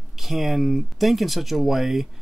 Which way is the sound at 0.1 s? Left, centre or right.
Centre.